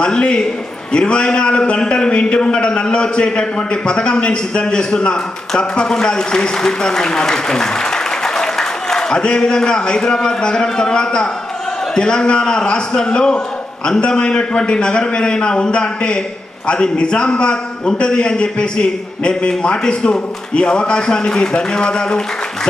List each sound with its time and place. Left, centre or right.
0.0 s a man's voice: centre